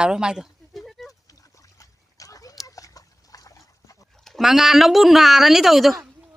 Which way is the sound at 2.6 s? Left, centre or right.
Left.